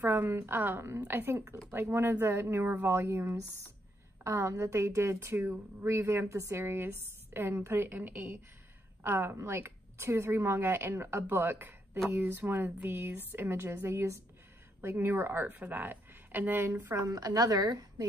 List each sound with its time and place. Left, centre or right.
0.1 s a woman's voice: right
16.8 s a woman's voice: right